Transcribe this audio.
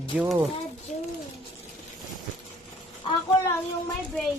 Radyo. Radyo. Ako lang yung may brain.